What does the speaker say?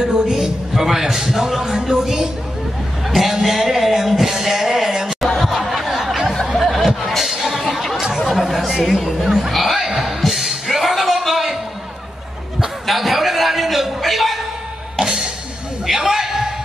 ดูดิ ทำไมอ่ะ ลองหันดูดิ แถมแดแดมแถมแดแดม ใครเขามาซื้อมึงนะ เฮ้ยเรือความสงบหน่อย จากแถวในเวลาเดียวหนึ่งปฏิบัติ เตรียมไว้